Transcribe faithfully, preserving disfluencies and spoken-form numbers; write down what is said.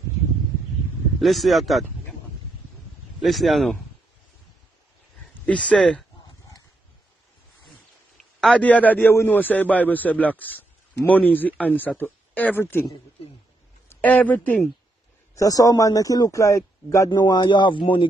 Listen here, Todd. Listen here now. He say, at the other day we know say Bible say blacks, money is the answer to everything. Everything. Everything. So some man make it look like God no want you have money.